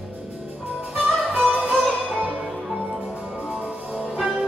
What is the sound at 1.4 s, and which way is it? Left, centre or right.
Music, right.